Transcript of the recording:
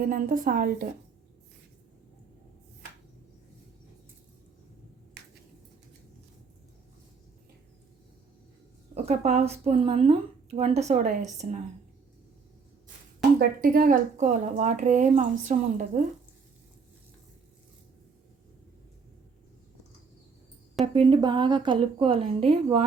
తగినంత సాల్ట్, ఒక పావు స్పూన్ మందం వంట సోడా వేస్తున్నాను. గట్టిగా కలుపుకోవాలి, వాటర్ ఏం అవసరం ఉండదు. పిండి బాగా కలుపుకోవాలండి.